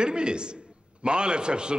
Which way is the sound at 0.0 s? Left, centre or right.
Right.